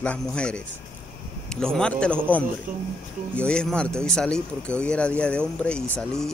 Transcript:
Las mujeres. Los martes los hombres. Y hoy es martes, hoy salí porque hoy era día de hombre y salí.